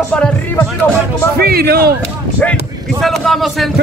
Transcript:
Para arriba, quiero ver tu mano. ¡Fino! Y se lo damos en.